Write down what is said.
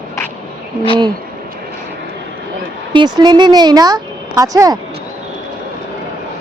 নেই। Peace lily নেই না? আছে?